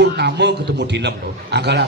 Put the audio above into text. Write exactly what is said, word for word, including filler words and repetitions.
Nama ketemu tilem tuh. Angkala.